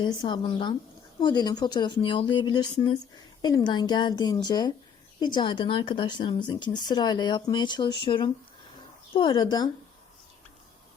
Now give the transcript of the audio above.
Hesabından modelin fotoğrafını yollayabilirsiniz. Elimden geldiğince rica eden arkadaşlarımızınkini sırayla yapmaya çalışıyorum. Bu arada.